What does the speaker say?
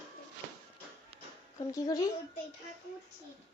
এখন কি করি? ঠাকুর।